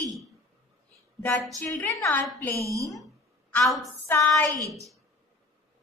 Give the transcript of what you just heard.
The children are playing outside.